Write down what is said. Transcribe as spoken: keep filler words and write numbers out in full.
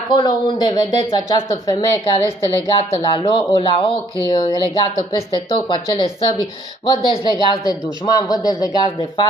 Acolo unde vedeți această femeie care este legată la, lo- la ochi, legată peste tot cu acele săbii, vă dezlegați de dușman, vă dezlegați de fată.